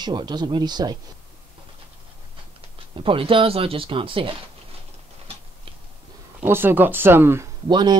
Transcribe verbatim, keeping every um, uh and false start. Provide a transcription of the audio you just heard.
Sure, it doesn't really say. It probably does, I just can't see it. Also got some one.